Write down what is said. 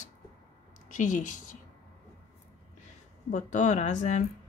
30, bo to razem.